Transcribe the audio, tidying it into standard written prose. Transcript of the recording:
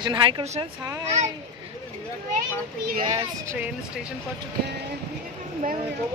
हाय करो hi. Yes, train station पहुंच चुके हैं। मैं।